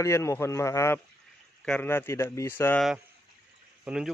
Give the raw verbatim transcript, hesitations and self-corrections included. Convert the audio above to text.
Kalian mohon maaf karena tidak bisa menunjukkan.